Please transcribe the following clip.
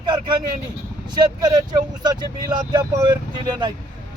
कारखान्यांनी शेतकऱ्याचे ऊसाचे बिल अद्यापावर दिले नाही.